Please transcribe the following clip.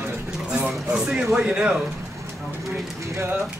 Just sing it what you know. Wake me up.